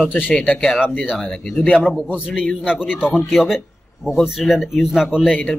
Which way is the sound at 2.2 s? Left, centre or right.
Centre.